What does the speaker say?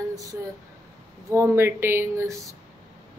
Vomiting.